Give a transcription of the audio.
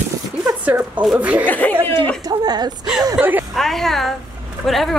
You got syrup all over your hand, you dumbass. Okay. I have what everyone